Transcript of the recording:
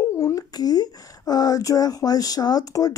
उनकी जो है ख्वाहिशात को।